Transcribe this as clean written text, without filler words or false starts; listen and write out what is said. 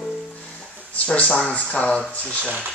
This first song is called Tisha.